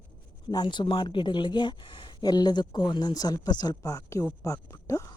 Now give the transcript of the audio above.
ನಾನು ಸುಮಾರು ಗಿಡಗಳಿಗೆ ಎಲ್ಲದಕ್ಕೂ ಒಂದೊಂದು ಸ್ವಲ್ಪ ಸ್ವಲ್ಪ ಹಾಕಿ ಉಪ್ಪು ಹಾಕ್ಬಿಟ್ಟು.